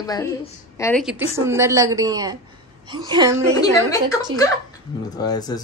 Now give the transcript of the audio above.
अरे कितनी सुंदर लग रही हैं कैमरे के सामने, सच्ची। तो ऐसे।